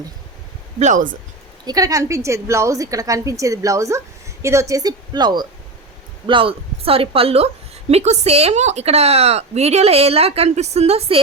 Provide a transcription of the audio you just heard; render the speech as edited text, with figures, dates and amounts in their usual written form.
Blouse ఇక్కడ కనిపించేది blouse, ఇక్కడ కనిపించేది బ్లౌజ్. ఇది వచ్చేసి బ్లౌజ్, సారీ, పళ్ళు. మీకు సేమ్ ఇక్కడ వీడియోలో ఎలా కనిపిస్తుందో సేమ్.